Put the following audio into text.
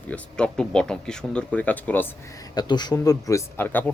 Top to bottom কি সুন্দর করে কাজ করা আছে, এত সুন্দর ড্রেস। আর কাপড়।